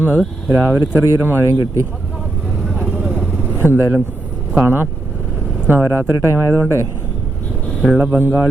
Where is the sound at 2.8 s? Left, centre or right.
Right.